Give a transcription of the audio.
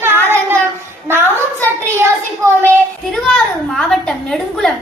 ஆதங்கம்? நாமும் சற்று யோசிப்போமே. திருவாரூர் மாவட்டம் நெடுங்குளம்.